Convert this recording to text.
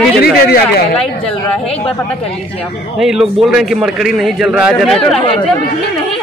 बिजली दे दिया गया है, लाइट जल रहा है, एक बार पता कर लीजिए आप। नहीं, लोग बोल रहे हैं कि मरकरी नहीं जल रहा है, जनरेटर जब बिजली नहीं।